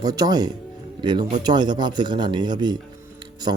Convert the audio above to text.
พ่อจ้อยเหรียญหลวงพ่อจ้อยสภาพสึกขนาดนี้ครับพี่